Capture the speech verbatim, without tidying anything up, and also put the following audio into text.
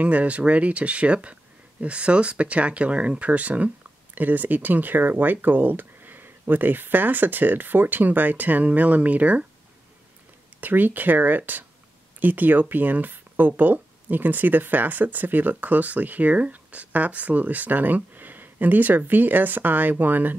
That is ready to ship is so spectacular in person. It is eighteen karat white gold with a faceted fourteen by ten millimeter three karat Ethiopian opal. You can see the facets if you look closely here. It's absolutely stunning. And these are V S I one.